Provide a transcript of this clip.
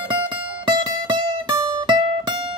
(no speech)